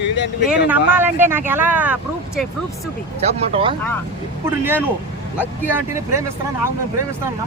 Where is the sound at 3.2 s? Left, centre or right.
Centre.